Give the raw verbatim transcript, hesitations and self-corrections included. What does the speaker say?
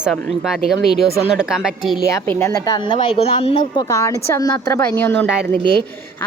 അപ്പം അധികം വീഡിയോസൊന്നും എടുക്കാൻ പറ്റിയില്ല. പിന്നെ എന്നിട്ട് അന്ന് വൈകുന്നേരം, അന്ന് ഇപ്പോൾ കാണിച്ച അന്ന് അത്ര പനിയൊന്നും ഉണ്ടായിരുന്നില്ലേ.